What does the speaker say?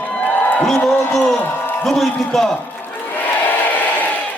우리 모두 누구입니까?